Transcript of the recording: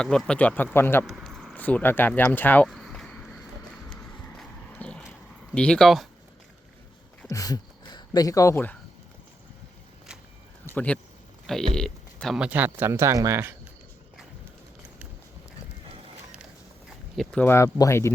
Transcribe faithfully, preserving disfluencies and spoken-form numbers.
รถมาจอดพักผ่อนครับ สูดอากาศยามเช้า ดีคือเก่า ได้คือเก่าพูดล่ะ เพิ่นเฮ็ดไอ้ธรรมชาติสรรสร้างมา เฮ็ดเพื่อว่าบ่ให้ดิน